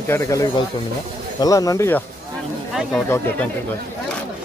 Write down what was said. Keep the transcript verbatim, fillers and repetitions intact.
கேட்ட கேள்வி பதில் சொன்னீங்க. நல்லா நன்றியா. Okay okay okay thank you thank you.